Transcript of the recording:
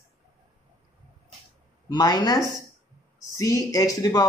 Minus c x to the power.